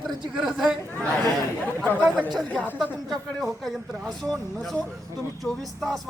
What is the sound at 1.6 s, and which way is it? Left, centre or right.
A woman's voice, left.